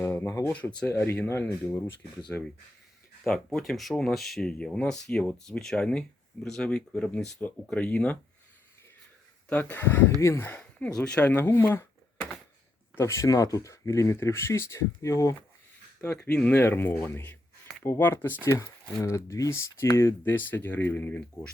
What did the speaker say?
Наголошую, це оригінальний білоруський бризовик. Так, потім що у нас ще є? У нас є от звичайний бризовик виробництва Україна. Так, він, ну, звичайна гума. Товщина тут міліметрів 6 його. Так, він не армований. По вартості 210 гривень він коштує.